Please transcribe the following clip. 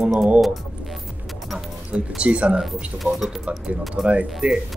ものを、そういった小さな動きとか音とかっていうのを捉えて。